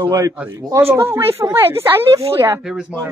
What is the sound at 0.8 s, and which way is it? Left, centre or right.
Speech, right.